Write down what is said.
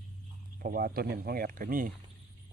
เพราะว่าตัวเน้นของแอดก็มี